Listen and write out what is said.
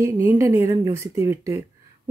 நீண்ட நேரம் யோசித்துவிட்டு.